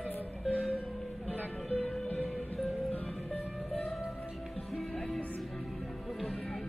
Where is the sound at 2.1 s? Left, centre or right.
Left.